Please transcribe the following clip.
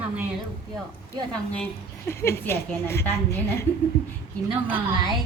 ทำไงลูกเปรี้ยวเปรี้ยวทำไงมันเสียแขนอันตันเนี่ยนะ กินนมน้องหลาย